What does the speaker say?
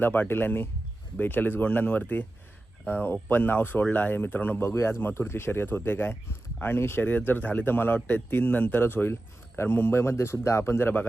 पाटील यांनी 42 गोंडांवरती ओपन नाव सोडलं आहे. मित्रांनो, बघूया आज मथुरची शर्यत होते काय आणि शर्यत जर झाली तर मला वाटतं 3 नंतरच होईल, कारण मुंबईमध्ये सुद्धा आपण जर बघा.